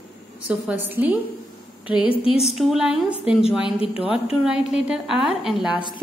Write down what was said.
So firstly, trace these two lines, then join the dot to write letter R, and lastly